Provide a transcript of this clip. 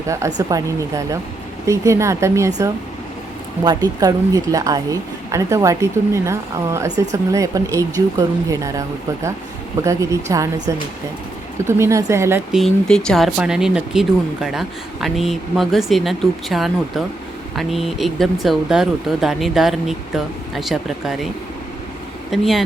असं पाणी निघालं. तर इथे ना आता मी असं वाटीत काढून घेतलं आहे आणि त्या वाटीतून मी ना असं चांगलं आपण एकजीव करून घेणार आहोत. बघा बघा किती छान असं निघतंय. तर तुम्ही ना असं ह्याला 3 ते 4 पाण्याने नक्की धुवून काढा आणि मगच ते ना तूप छान होतं आणि एकदम चवदार होतं, दाणेदार निघतं अशा प्रकारे. तर मी.